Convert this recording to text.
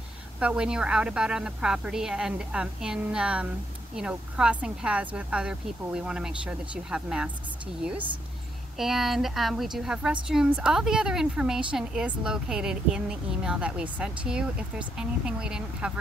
But when you're out about on the property and crossing paths with other people, we want to make sure that you have masks to use. And we do have restrooms. All the other information is located in the email that we sent to you. If there's anything we didn't cover,